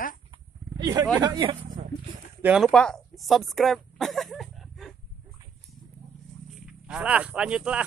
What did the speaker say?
Iya. Jangan lupa subscribe. Lah, lanjutlah.